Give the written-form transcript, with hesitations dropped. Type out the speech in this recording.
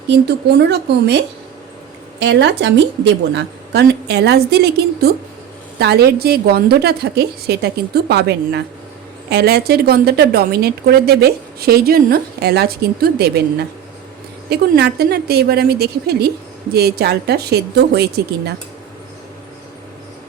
কিন্তু কোনো রকমে এলাচ আমি দেব না, কারণ এলাচ দিলে কিন্তু তালের যে গন্ধটা থাকে সেটা কিন্তু পাবেন না। এলাচের গন্ধটা ডমিনেট করে দেবে, সেই জন্য এলাচ কিন্তু দেবেন না। দেখুন, নাড়তে নাড়তে এবার আমি দেখে ফেলি যে চালটা সেদ্ধ হয়েছে কি না।